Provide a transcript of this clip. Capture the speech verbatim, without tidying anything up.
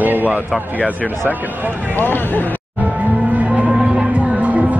We'll uh, talk to you guys here in a second.